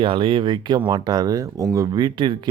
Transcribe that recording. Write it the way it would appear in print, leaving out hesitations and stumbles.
அலைய வைக்க மாட்டார். உங்கள் வீட்டிற்கே.